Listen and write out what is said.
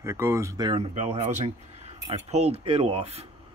that goes there in the bell housing. I pulled it off.